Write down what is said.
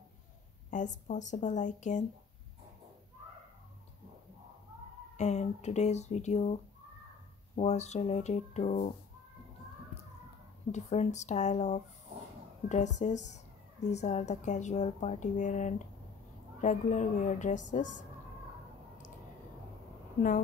as possible I can. And today's video was related to different style of dresses. These are the casual party wear and regular wear dresses. Now.